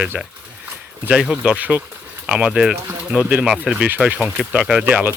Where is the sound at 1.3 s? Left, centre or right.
Centre.